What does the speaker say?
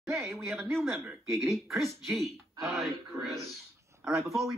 Today we have a new member, Giggity, Chris G. Hi, Chris. All right, before we